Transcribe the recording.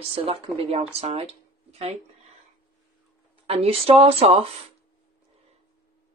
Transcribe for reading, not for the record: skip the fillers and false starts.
So that can be the outside, okay? And you start off